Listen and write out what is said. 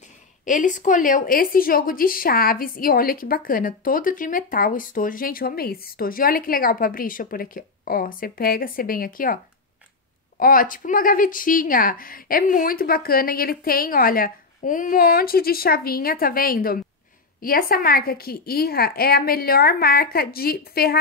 Ele escolheu esse jogo de chaves e olha que bacana, todo de metal o estojo. Gente, eu amei esse estojo. E olha que legal pra abrir, deixa eu pôr aqui, ó. Você pega, você vem aqui, ó. Ó, tipo uma gavetinha. É muito bacana e ele tem, olha, um monte de chavinha, tá vendo? E essa marca aqui, Irra, é a melhor marca de ferramentas.